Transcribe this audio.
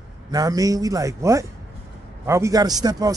Now, I mean, we like, what? Why we gotta step outside?